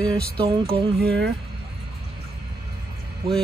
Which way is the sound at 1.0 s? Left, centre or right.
Right.